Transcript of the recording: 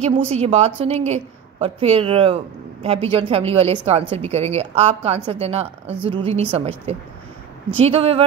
के मुंह से ये बात सुनेंगे और फिर happy joint family वाले इसका आंसर भी करेंगे। आपका आंसर देना ज़रूरी नहीं समझते। जी तो।